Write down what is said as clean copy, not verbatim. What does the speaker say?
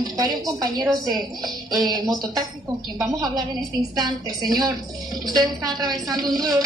Varios compañeros de mototaxi con quien vamos a hablar en este instante. Señor, ustedes están atravesando un duro